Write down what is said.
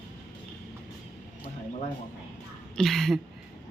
มาหายมาไล่หัว